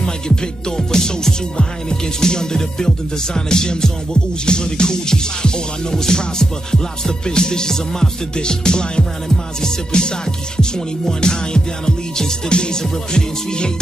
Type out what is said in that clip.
Might get picked off, but toast to Heinekens. We under the building, designer gems on with Uzi's, hooded Coogies. All I know is prosper, lobster fish, dishes a mobster dish. Flying round in Mozzie, sipping sake. 21 iron down allegiance, the days of repentance. We hate.